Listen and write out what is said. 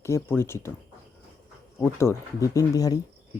কে পরিচিত? উত্তর বিপিন বিহারী।